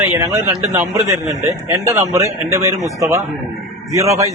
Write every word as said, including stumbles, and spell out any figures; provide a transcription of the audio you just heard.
ഞങ്ങൾ രണ്ട് നമ്പർ തരുന്നുണ്ട്. എന്റെ നമ്പർ, എന്റെ പേര് മുസ്തഫ, സീറോ ഫൈവ്.